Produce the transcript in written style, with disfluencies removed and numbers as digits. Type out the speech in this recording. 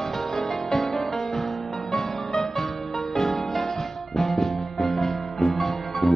(no speech)